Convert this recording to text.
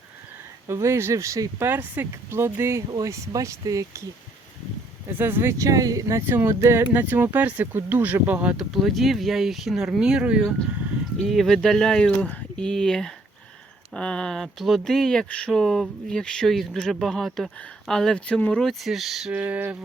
Виживший персик, плоди, ось бачите, які. Зазвичай на цьому персику дуже багато плодів, я їх і нормірую, і видаляю і плоди, якщо їх дуже багато. Але в цьому році ж.